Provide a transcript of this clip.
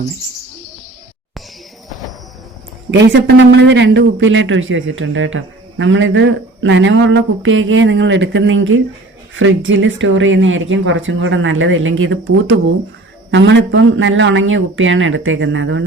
Guys, അപ്പം നമ്മളിത് രണ്ട് കുപ്പിയിലായിട്ട് ഒഴിച്ച് വെച്ചിട്ടുണ്ട് കേട്ടോ. നമ്മളിത് നനവുള്ള കുപ്പിയൊക്കെ നിങ്ങൾ എടുക്കുന്നെങ്കിൽ ഫ്രിഡ്ജിൽ സ്റ്റോർ ചെയ്യുന്നതായിരിക്കും കുറച്ചും കൂടെ നല്ലത്. ഇല്ലെങ്കിൽ ഇത് പൂത്തു പോവും. നമ്മളിപ്പം നല്ല ഉണങ്ങിയ കുപ്പിയാണ് എടുത്തേക്കുന്നത്. അതുകൊണ്ട്.